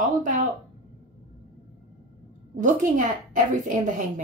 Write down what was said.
All about looking at everything, and the Hangman.